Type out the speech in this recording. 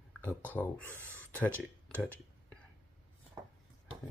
Up close. Touch it. Touch it.